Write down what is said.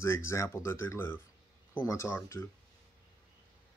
The example that they live. Who am I talking to?